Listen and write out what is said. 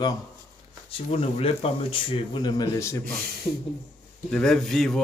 Si vous ne voulez pas me tuer, vous ne me laissez pas. Je vais vivre.